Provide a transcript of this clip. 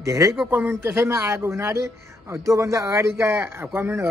धेरैको कमेन्ट त्यसैमा आएको हुनाले त्योभन्दा अगाडिका कमेन्टहरू।